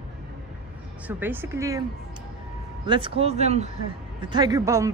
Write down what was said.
So basically, let's call them the Tigerbalm